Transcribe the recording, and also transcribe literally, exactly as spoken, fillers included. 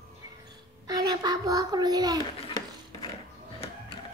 Ada Papua Krule.